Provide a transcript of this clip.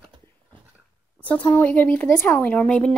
So tell me what you're going to be for this Halloween, or maybe